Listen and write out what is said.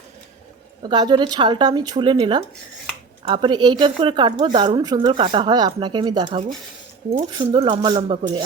তো গাজরের ছালটা আমি ছুলে নিলাম, তারপরে এইটার করে কাটবো, দারুণ সুন্দর কাটা হয়, আপনাকে আমি দেখাবো। খুব সুন্দর লম্বা লম্বা করে।